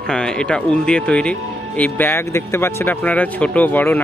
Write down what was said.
হ্যাঁ, এটা উল দিয়ে তৈরি। এই ব্যাগ দেখতে পাচ্ছেন আপনারা, ছোট বড়।